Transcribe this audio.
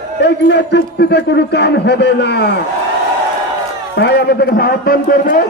এগুলো যুক্তিতে কোনো কাম হবে না। তাই আমাদের কাছে আহ্বান করবো।